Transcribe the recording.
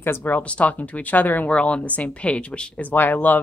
Because we're all just talking to each other and we're all on the same page, which is why I love